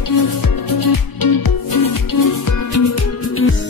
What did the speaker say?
(no speech)